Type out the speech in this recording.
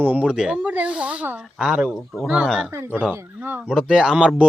অম্বুর দিয়ে। অম্বুর দিয়ে উঠো, আহ। আর ওঠো না, ওঠো। মোটতে আমার।